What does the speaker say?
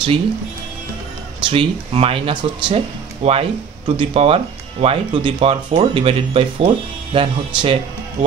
3 3 minus হচ্ছে y to the power 4 divided by 4, then হচ্ছে।